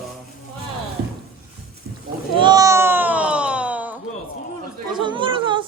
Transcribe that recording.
우와. 뭐야, 선물을. 선물을.